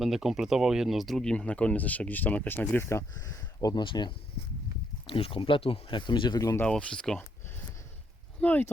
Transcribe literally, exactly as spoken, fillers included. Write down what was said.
Będę kompletował jedno z drugim. Na koniec jeszcze gdzieś tam jakaś nagrywka odnośnie już kompletu, jak to będzie wyglądało wszystko. No i to.